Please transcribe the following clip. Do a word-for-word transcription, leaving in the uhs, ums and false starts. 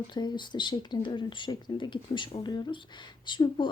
Ortaya üstte şeklinde, örüntü şeklinde gitmiş oluyoruz. Şimdi bu